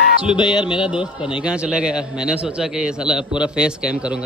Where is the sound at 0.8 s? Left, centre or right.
Centre.